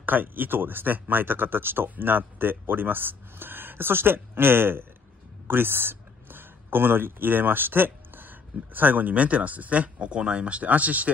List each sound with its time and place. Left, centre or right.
0.0 s speech: right